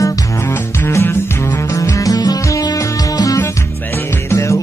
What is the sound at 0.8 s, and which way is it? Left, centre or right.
Music, left.